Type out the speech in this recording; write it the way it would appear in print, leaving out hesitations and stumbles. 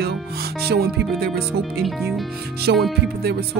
Showing people there is hope in you. Showing people there is hope.